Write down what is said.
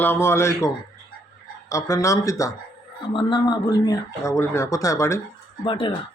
আসসালামু আলাইকুম। আপনার নাম কি তা? আমার নাম আবুল মিয়া। আবুল মিয়া, কোথায় বাড়ি? বাটেরা।